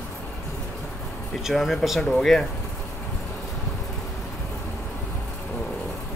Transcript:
ये 94% हो गया। तो।